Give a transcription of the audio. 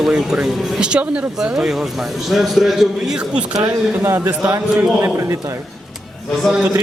України. Що вони робили? Хто його знає. Їх пускають на дистанцію, вони прилітають.